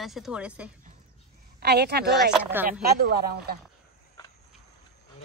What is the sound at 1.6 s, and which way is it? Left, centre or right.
Speech, right.